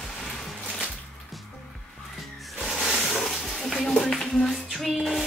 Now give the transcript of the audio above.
Ito yung Christmas tree.